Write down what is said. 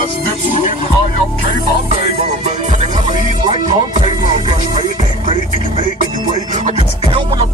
Dips, we getting high off K Bombay. I can have a heat like Pompeii. H A A A A anyway. I get ill when I.